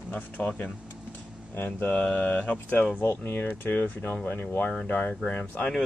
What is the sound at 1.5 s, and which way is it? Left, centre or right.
Speech, left.